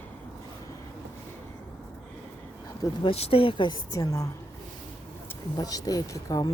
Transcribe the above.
Тут, бачите, яка стіна. Бачите, які камні.